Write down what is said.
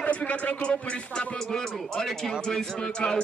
Então fica tranquilo, por isso tá panguando. Olha que eu vou espancar o